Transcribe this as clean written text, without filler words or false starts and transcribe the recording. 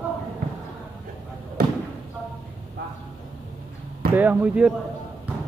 ផ្ទះមួយទៀត។